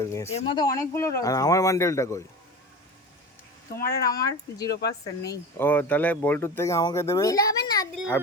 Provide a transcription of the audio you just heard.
এর মধ্যে অনেকগুলো রয়েছে। আর আমার বান্ডেলটা কই? তোমার আর আমার 0% নেই। ও তাহলে বল্টুর থেকে আমাকে দেবে, দিলে হবে না দিলে। আর।